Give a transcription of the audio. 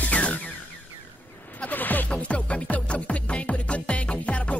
I go broke, stroke, grab your throat, choke, you couldn't hang with a good thing if you had a broke.